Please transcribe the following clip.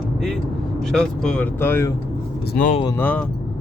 І зараз повертаю знову на.